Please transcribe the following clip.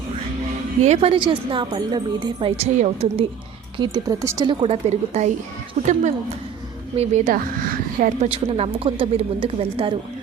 ఏ పని చేసినా ఆ పనిలో మీదే పైచేయి అవుతుంది. కీర్తి ప్రతిష్టలు కూడా పెరుగుతాయి. కుటుంబం మీ మీద ఏర్పరచుకున్న నమ్మకంతో మీరు ముందుకు వెళ్తారు.